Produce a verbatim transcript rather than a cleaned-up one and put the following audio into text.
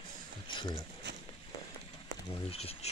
A chirp. Well, he's just.